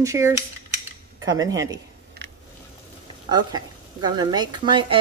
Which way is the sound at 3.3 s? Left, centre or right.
Centre.